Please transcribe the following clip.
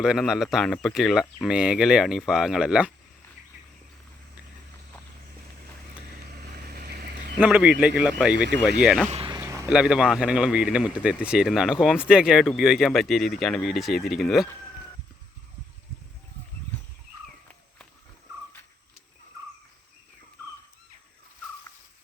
തന്നെ നല്ല തണുപ്പൊക്കെയുള്ള മേഖലയാണ് ഈ ഭാഗങ്ങളെല്ലാം. നമ്മുടെ വീട്ടിലേക്കുള്ള പ്രൈവറ്റ് വഴിയാണ്. എല്ലാവിധ വാഹനങ്ങളും വീടിന്റെ മുറ്റത്ത് എത്തിച്ചേരുന്നതാണ്. ഹോം സ്റ്റേ ഒക്കെ ആയിട്ട് ഉപയോഗിക്കാൻ പറ്റിയ രീതിക്കാണ് വീട് ചെയ്തിരിക്കുന്നത്.